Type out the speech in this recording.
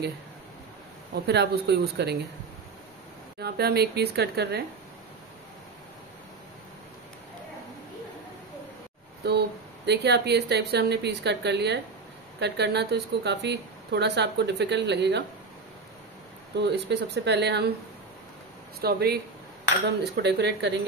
और फिर आप उसको यूज़ करेंगे। यहाँ पे हम एक पीस कट कर रहे हैं। तो देखिए आप, ये इस टाइप से हमने पीस कट कर लिया है। कट करना तो इसको काफ़ी थोड़ा सा आपको डिफ़िकल्ट लगेगा। तो इस पर सबसे पहले हम स्ट्रॉबेरी, अब हम इसको डेकोरेट करेंगे।